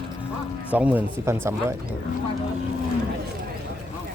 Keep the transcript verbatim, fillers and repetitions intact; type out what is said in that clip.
สองหมื่นสี่พันสามร้อย